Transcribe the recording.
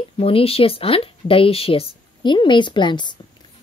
Monoecious and dioecious in maize plants.